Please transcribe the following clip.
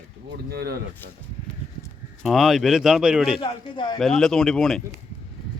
ആ, ഇവരിതാണ് പരിപാടി, വെല്ല തോണ്ടി പോണേ.